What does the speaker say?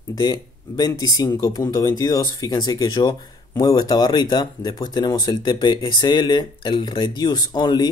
De 25.22. Fíjense que yo muevo esta barrita. Después tenemos el TPSL, el Reduce Only.